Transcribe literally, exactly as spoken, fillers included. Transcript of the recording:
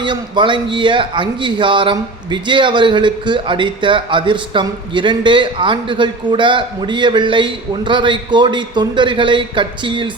வழங்கிய அங்கீகாரம் விஜய் அவர்களுக்கு அடித்த அதிர்ஷ்டம். இரண்டே ஆண்டுகள் கூட முடியவில்லை, ஒன்றரை கோடி தொண்டர்களை கட்சியில்.